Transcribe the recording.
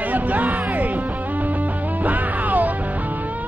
Die. Bow.